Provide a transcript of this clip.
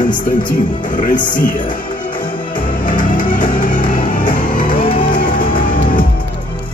Константин, Россия.